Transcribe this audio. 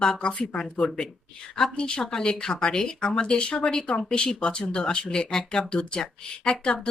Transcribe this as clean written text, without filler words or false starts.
বা কফি পান করবেন। আপনি সকালে খাবারে আমাদের সবারই কম বেশি পছন্দ আসলে এক কাপ দুধ চা। এক কাপ।